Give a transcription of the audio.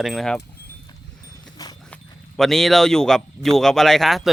หนึ่งนะครับ วันนี้เราอยู่กับอะไรคะตัว